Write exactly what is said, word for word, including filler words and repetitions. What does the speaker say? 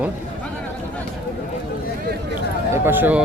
এপাশেও।